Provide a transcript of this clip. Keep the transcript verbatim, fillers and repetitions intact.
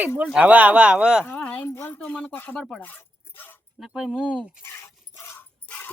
બોલ. આવા આવા આવા. હા હા, એમ બોલ તો મને કોઈ ખબર પડે ને કોઈ હું.